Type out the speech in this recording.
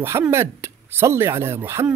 محمد، صل على محمد.